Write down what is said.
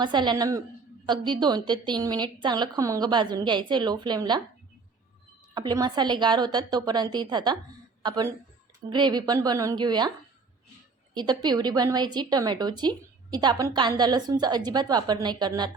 मसाल्यांना अगदी 2 ते 3 मिनिट चांगलं खमंग भाजून घ्यायचं आहे लो फ्लेमला. आपले मसाले गार होतात तोपर्यंत इथं आता आपण ग्रेव्ही पण बनवून घेऊया. इथं प्युरी बनवायची टोमॅटोची. इथं आपण कांदा लसूणचा अजिबात वापर नाही करणार.